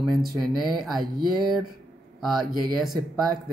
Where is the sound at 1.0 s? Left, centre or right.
Right.